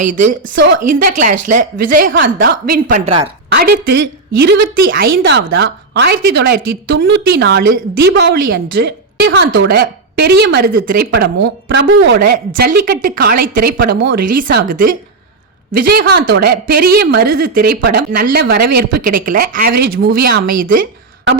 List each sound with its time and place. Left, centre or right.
0.5 s speech: right
1.0 s a woman's voice: right
3.0 s a woman's voice: right
3.5 s a woman's voice: right